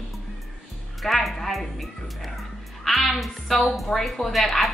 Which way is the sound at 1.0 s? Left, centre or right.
Centre.